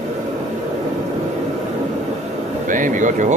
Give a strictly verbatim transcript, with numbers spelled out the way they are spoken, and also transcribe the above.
Bam, you got your hook.